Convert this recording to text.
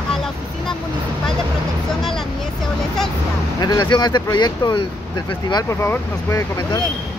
A la Oficina Municipal de Protección a la Niñez y Adolescencia. En relación a este proyecto del festival, por favor, ¿nos puede comentar? Bien.